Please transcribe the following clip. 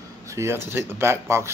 So you have to take the back box